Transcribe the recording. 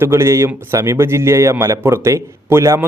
കളിലെയും സമീപ ജില്ലയായ മലപ്പുറത്തെ.